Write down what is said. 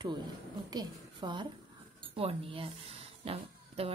2 year. Okay, for 1 year. Now the